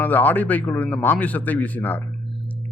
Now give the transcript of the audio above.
தனது ஆடை பைக்குள் இருந்த மாமிசத்தை வீசினார்.